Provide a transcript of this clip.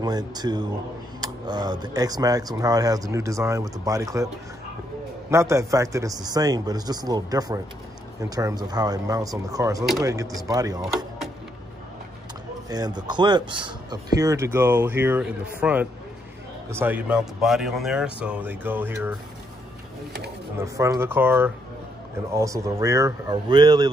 Went to the XMAX on how it has the new design with the body clip. Not that fact that it's the same, but it's just a little different in terms of how it mounts on the car. So let's go ahead and get this body off. And the clips appear to go here in the front. That's how you mount the body on there. So they go here in the front of the car and also the rear. I really